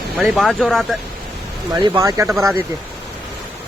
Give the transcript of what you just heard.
ಮಳಿ ಭಾಳ ಜೋರಾತ, ಮಳಿ ಭಾಳ ಕೆಟ್ಟ ಬರಾತೈತಿ.